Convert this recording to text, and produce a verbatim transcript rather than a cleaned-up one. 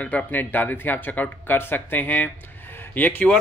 पे अपने डाली थी, आप चेकआउट कर सकते हैं। ये क्यू आर।